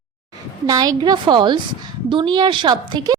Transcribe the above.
Niagara Falls দুনিয়ার সবথেকে।